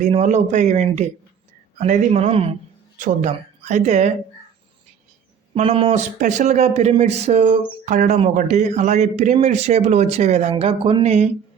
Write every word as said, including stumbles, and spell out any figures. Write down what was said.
దీనివల్ల ఉపయోగం ఏంటి అనేది మనం చూద్దాం. అయితే మనము స్పెషల్గా పిరమిడ్స్ కట్టడం ఒకటి, అలాగే పిరమిడ్ షేపులు వచ్చే విధంగా కొన్ని.